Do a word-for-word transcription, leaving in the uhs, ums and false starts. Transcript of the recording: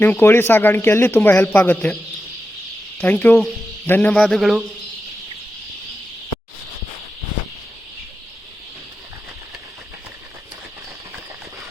ನಿಮ್ಮ ಕೋಳಿ ಸಾಗಾಣಿಕೆಯಲ್ಲಿ ತುಂಬ ಹೆಲ್ಪ್ ಆಗುತ್ತೆ. Thank you, ಧನ್ಯವಾದಗಳು.